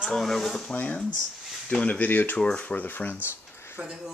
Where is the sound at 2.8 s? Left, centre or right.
Left.